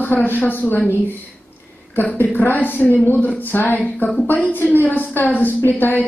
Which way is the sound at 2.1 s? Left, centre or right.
Left.